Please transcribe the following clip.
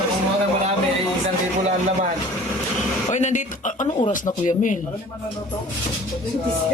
Kumuha ng marami ay 1,000 lang laman. Oy, nandito. Anong oras na, Kuya Mel?